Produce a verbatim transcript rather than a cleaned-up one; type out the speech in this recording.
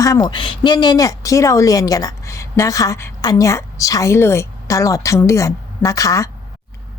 ห้า โหมดเนี่ยเนี่ยเนี่ยที่เราเรียนกันอะนะคะ อันเนี้ยใช้เลยตลอดทั้งเดือนนะคะ